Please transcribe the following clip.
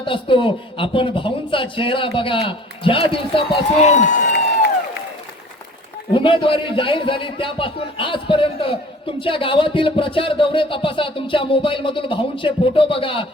असतो. आपण भाऊंचा चेहरा बघा, ज्या दिवसापासून उमेदवारी जाहीर झाली त्यापासून आजपर्यंत तुमच्या गावातील प्रचार दौरे तपासा, तुमच्या मोबाईल मधून भाऊंचे फोटो बघा.